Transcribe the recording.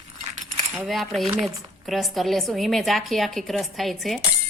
હવે આપણે image crush કરી લેશું. ઇમેજ આખી આખી ક્રશ થાય છે.